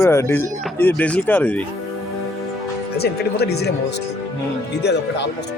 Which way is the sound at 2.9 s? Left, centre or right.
Left.